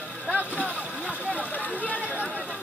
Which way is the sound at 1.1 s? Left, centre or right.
Right.